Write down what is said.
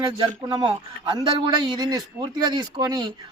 జరుపుకున్నామో అందరూ కూడా దీన్ని స్ఫూర్తిగా తీసుకొని.